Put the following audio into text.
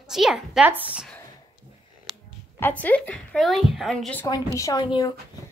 So yeah, that's it, really. I'm just going to be showing you.